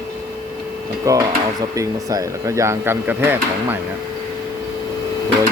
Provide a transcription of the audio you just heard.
แล้วก็เอาสปริงมาใส่แล้วก็ยางกันกระแทกของใหม่ฮะ ตัว